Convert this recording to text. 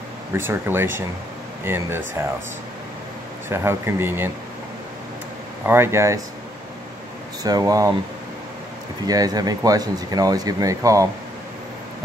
Recirculation in this house. So how convenient. Alright guys, so if you guys have any questions, you can always give me a call.